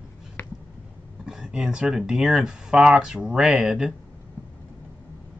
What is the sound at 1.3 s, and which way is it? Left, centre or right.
Speech, centre.